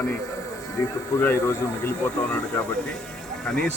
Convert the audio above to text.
ఇది తుప్పుగా ఈరోజు మిగిలిపోతా ఉన్నాడు. కాబట్టి కనీసం.